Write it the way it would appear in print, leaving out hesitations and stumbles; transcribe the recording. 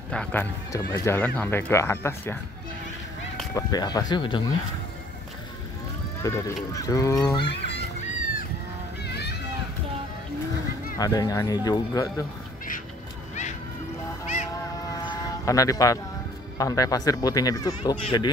Kita akan coba jalan sampai ke atas ya. Seperti apa sih ujungnya? Itu dari ujung. Ada yang nyanyi juga tuh. Karena di pantai Pasir Putihnya ditutup, jadi